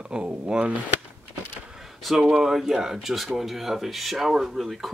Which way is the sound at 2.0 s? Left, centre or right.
Centre.